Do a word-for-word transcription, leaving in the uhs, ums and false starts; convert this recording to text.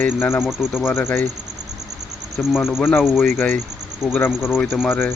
નાના મોટું તમારે કાંઈ જમવાનું બનાવવું હોય, કાંઈ પ્રોગ્રામ કરવો હોય તમારે.